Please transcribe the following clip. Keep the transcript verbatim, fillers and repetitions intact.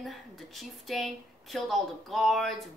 The chieftain killed all the guards.